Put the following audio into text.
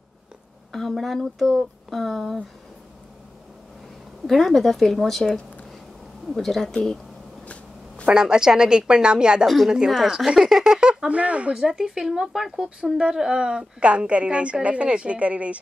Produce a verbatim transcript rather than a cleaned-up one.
હમણાંનું તો અ, ઘણા બધા ફિલ્મો છે ગુજરાતી. પણ આમ અચાનક એક પણ નામ યાદ આવતું નથી એવું થાય છે. હમણાં ગુજરાતી ફિલ્મો પણ ખૂબ સુંદર અ, કામ કરી રહી છે, ડેફિનેટલી કરી રહી છે.